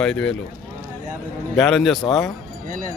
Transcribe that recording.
5,000. బేరం చేస్తావా?